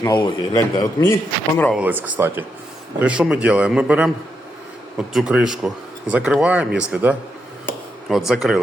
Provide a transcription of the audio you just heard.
Технологии. Гляньте, вот мне понравилось, кстати. То есть что мы делаем? Мы берем вот цю крышку, закрываем, если, да? Вот закрыли.